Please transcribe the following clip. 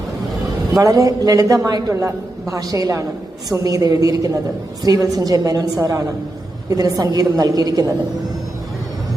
വളരെ ലളിതമായിട്ടുള്ള ഭാഷയിലാണ് സുമീത് എഴുതിയിരിക്കുന്നത്. ശ്രീവത്സൻ ജെ മേനോൻ സാറാണ് ഇതിന് സംഗീതം നൽകിയിരിക്കുന്നത്.